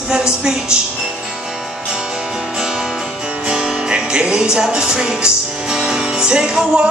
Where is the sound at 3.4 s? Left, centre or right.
Centre.